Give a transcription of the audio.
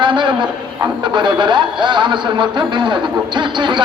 করে করে মানুষের মধ্যে বিলিয়ে দিব। ঠিক ঠিক।